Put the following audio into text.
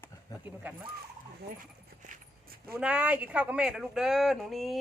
มากินด้วยกันมา หนูนายกินข้าวกับแม่นะลูกเด้อหนูนี่